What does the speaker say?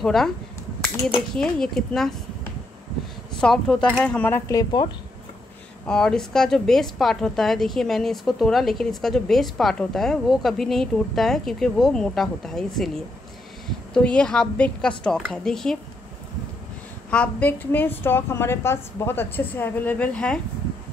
थोड़ा। ये देखिए, ये कितना सॉफ्ट होता है हमारा क्ले पॉट। और इसका जो बेस पार्ट होता है, देखिए मैंने इसको तोड़ा, लेकिन इसका जो बेस पार्ट होता है वो कभी नहीं टूटता है क्योंकि वो मोटा होता है, इसीलिए। तो ये हाफ बेक्ड का स्टॉक है। देखिए हाफ बेक्ड में स्टॉक हमारे पास बहुत अच्छे से अवेलेबल है।